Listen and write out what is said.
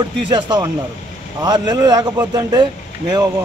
తీసేస్తామన్నారు. 6 నెలలు లేకపోతే అంటే మేము.